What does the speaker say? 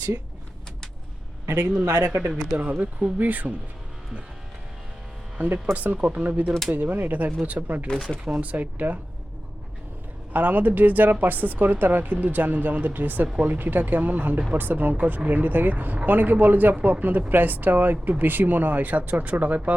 এটা কিন্তু নায়রা কাটের ভিতর হবে, খুবই সুন্দর। দেখেন 100% কটনের ভিতরে পেয়ে যাবেন। এটা থাকবে হচ্ছে আপনার ড্রেসের ফ্রন্ট সাইডটা। আর আমাদের ড্রেস যারা পারচেস করে তারা কিন্তু জানেন যে আমাদের ড্রেসের কোয়ালিটিটা কেমন, 100% রং কস গ্যারান্টি থাকে। অনেকে বলে যে আপু আপনাদের প্রাইসটা একটু বেশি মনে হয়, 700-800 টাকায় পাওয়া।